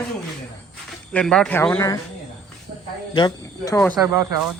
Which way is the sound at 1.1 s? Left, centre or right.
Centre.